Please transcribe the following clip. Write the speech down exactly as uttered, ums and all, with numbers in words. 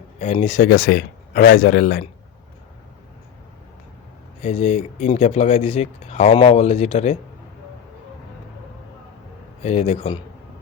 নিচে গেছে রাইজারের লাইন। এই যে ইনক্যাপ লাগাই দিছি, হাওমা বলে যেটারে। এই যে দেখুন।